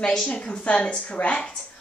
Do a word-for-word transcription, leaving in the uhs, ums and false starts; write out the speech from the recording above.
And confirm it's correct.